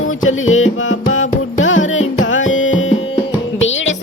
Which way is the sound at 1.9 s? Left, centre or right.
Left.